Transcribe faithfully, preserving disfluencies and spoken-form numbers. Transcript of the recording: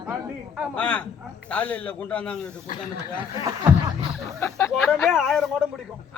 ஆ, நீ. ஆ, தாலி இல்ல குண்டாந்தாங்க குண்டாந்து. குடமே ஆயிரம் குடம் பிடிக்கும்.